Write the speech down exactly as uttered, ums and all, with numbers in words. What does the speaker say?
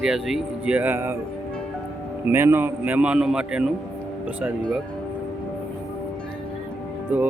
રહ્યા છીએ જ્યાં મેનો મહેમાનો માટેનું પ્રસાદ વિભાગ. તો.